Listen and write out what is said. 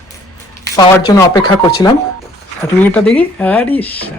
পাওয়ার জন্য অপেক্ষা করছিলাম। সার্টিফিকেটটা দেখি। আরে।